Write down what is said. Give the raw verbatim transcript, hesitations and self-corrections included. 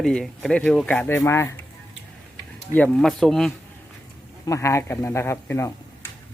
ดีก็ได้ถือโอกาสได้มา เยี่ยมมาซุม มาหากันนะครับ พี่น้อง